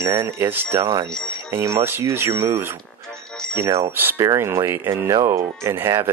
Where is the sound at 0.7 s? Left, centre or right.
Right.